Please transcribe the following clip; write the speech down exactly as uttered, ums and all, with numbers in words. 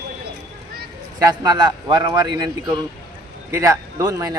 शासनाला वारंवार विनंती करून गेल्या दोन महिन्या.